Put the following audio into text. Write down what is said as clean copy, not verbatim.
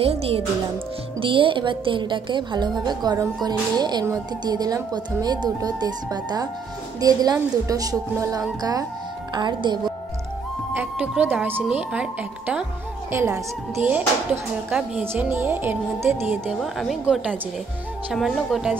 তেল দিয়ে দিলাম। দিয়ে এবার তেলটাকে ভালোভাবে গরম করে নিয়ে এর মধ্যে দিয়ে দিলাম প্রথমেই দুটো তেজপাতা, দিয়ে দিলাম দুটো শুকনো লঙ্কা, আর দেব এক টুকরো দারচিনি আর একটা এলাচ। দিয়ে একটু হালকা ভেজে নিয়ে এর মধ্যে দিয়ে দেব আমি গোটা জিরে, সামান্য গোটা।